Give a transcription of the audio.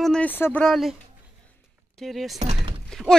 Собрали. Интересно. Ой.